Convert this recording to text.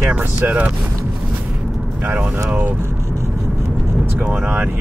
Camera setup. I don't know what's going on here.